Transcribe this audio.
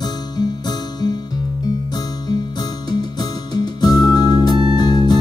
(no speech)